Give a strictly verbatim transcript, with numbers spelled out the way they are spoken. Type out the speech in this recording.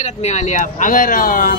रखने वाले आप अगर?